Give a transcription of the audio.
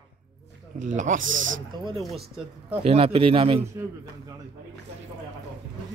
Lakas. Yan napili namin.